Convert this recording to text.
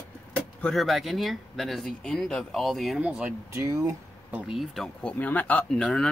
Put her back in here. That is the end of all the animals, I do believe. Don't quote me on that. No.